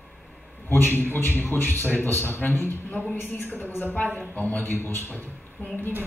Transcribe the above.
Очень, очень хочется это сохранить. Много ми се иска да го запазя. Помоги, Господи. Помогни ми,